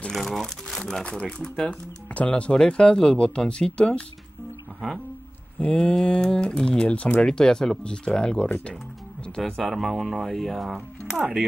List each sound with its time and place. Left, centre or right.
0.1 s crumpling: centre
1.1 s speech: centre
1.7 s speech: left
5.8 s speech: centre
9.4 s speech: centre